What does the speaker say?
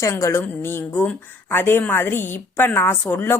நீங்கும். அதே மாதிரி இப்போ நான் சொல்ல.